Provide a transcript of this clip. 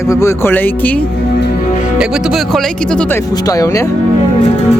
Jakby były kolejki. Jakby tu były kolejki, to tutaj wpuszczają, nie?